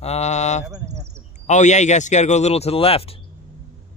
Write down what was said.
Oh yeah, you guys got to go a little to the left.